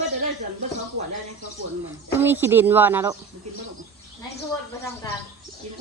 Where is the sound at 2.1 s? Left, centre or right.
Centre.